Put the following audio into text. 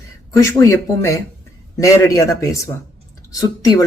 குஷ்பு எப்பவுமே நேரடியாக தான் பேசுவா. சுத்தி.